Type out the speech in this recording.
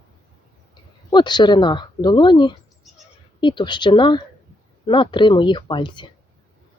От ширина долоні і товщина на три моїх пальці.